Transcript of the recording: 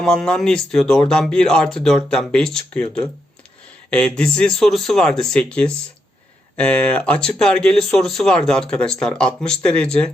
Elemanlarını istiyordu. Oradan 1 artı 4'ten 5 çıkıyordu. Dizi sorusu vardı 8. Açı pergeli sorusu vardı arkadaşlar 60 derece.